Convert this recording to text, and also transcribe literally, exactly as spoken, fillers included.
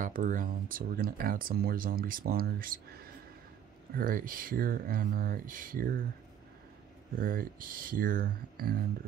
Wrap around. So we're gonna add some more zombie spawners right here and right here, right here and